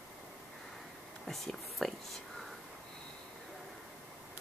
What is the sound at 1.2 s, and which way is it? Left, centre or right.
Whispering, centre.